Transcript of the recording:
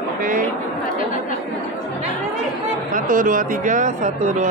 Oke. 1, 2, 3, 1, 2.